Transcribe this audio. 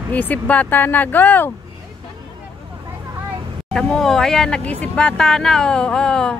Isip bata na, go! Tamo, ayan, nag-isip bata na, oh.